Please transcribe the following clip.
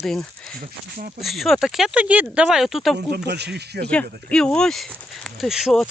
Один. Так что тут надо Все, так я тоді давай отут там купу. Вон там Дальше еще веточка. І ось. Ти що?